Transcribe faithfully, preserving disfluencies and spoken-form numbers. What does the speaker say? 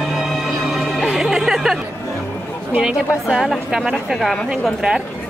Miren qué pasada las cámaras que acabamos de encontrar.